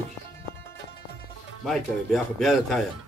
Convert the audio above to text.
مای کړه بیا خو بیا د تایا.